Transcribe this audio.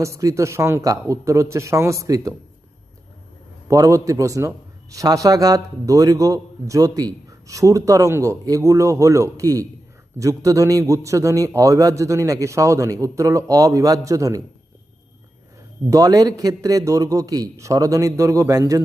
সংস্কৃত সংখ্যা। উত্তর হচ্ছে সংস্কৃত। পরবর্তী প্রশ্ন, শ্বাসাঘাত, দৈর্ঘ্য, জ্যোতি, সুরতরঙ্গ এগুলো হলো কি? যুক্তধ্বনি, গুচ্ছধ্বনি, অবিভাজ্য ধ্বনি নাকি সহধ্বনি? উত্তর হলো অবিভাজ্য ধ্বনি। দলের ক্ষেত্রে দৈর্ঘ্য কি? স্বরধ্বনির দৈর্ঘ্য, ব্যঞ্জন।